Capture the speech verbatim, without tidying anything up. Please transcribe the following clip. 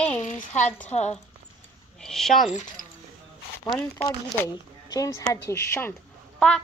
James had to shunt. One foggy day, James had to shunt back.